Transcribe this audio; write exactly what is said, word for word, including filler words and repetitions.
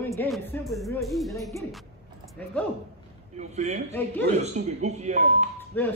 Game is simple, it's real easy. Let's get it. Let go. You feel? Real Hey, get it. stupid, goofy ass. Real.